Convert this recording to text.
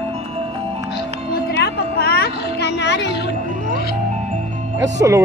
¿Podrá papá ganar el último? Eso lo